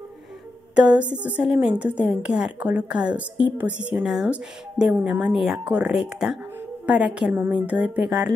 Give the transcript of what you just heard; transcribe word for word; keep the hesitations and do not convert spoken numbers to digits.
Todos estos elementos deben quedar colocados y posicionados de una manera correcta para que al momento de pegar